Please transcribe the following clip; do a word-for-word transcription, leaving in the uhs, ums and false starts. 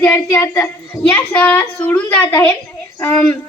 विद्यार्थी आता या शाळा सोडून जात आहे. अम,